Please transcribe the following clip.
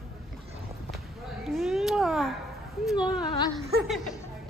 Mwah. Mwah.